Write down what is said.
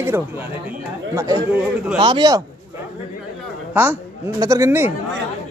हाँ भैया, हाँ नजर गिन्नी।